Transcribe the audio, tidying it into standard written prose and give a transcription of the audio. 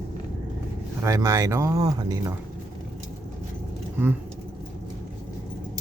อะไรมาอีกเนาะอันนี้เนาะ